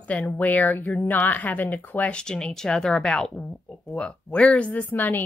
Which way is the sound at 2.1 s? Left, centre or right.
Centre.